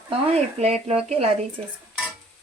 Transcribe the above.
ఈ ప్లేట్లోకి ఇలా తీసేసుకుంటాం.